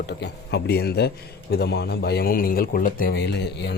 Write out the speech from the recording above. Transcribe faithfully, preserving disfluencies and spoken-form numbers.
இருக்கேன். அப்படி எந்த விதமான பயமும் நீங்கள் கொள்ள தேவையில்லை. ஏன்னா.